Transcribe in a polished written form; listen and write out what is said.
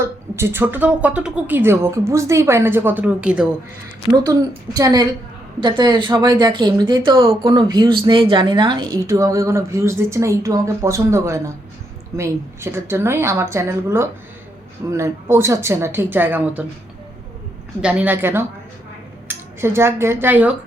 যে ছোট্টতম কতটুকু কী দেবো, কি বুঝতেই পারি না যে কতটুকু কী দেবো। নতুন চ্যানেল যাতে সবাই দেখে, এমনিতেই তো কোনো ভিউজ নেই, জানি না ইউটিউব আমাকে কোনো ভিউজ দিচ্ছে না, ইউটিউব আমাকে পছন্দ করে না মেইন, সেটার জন্যই আমার চ্যানেলগুলো মানে পৌঁছাচ্ছে না ঠিক জায়গা মতন, জানি না কেন। সে যাক, যাই হোক।